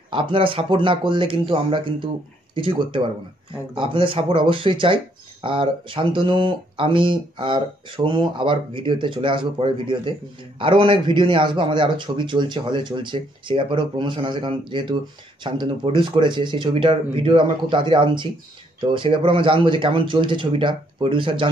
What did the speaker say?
আপনারা সাপোর্ট না করলে কিন্তু আমরা কিন্তু কিছুই করতে পারবো না। আপনাদের সাপোর্ট অবশ্যই চাই। আর শান্তনু, আমি আর সৌম্য আবার ভিডিওতে চলে আসবো পরের ভিডিওতে। আরও অনেক ভিডিও নিয়ে আসবো। আমাদের আরও ছবি চলছে, হলে চলছে, সেই ব্যাপারেও প্রমোশন আছে, কারণ যেহেতু শান্তনু প্রডিউস করেছে সেই ছবিটার ভিডিও আমরা খুব তাড়াতাড়ি আনছি। তো সে ব্যাপারে আমরা জানবো যে কেমন চলছে ছবিটা, প্রডিউসার।